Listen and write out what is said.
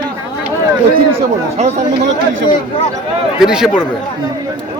30-এ পড়বে, 4.5 মন হলে 30-এ পড়বে। 30-এ পড়বে।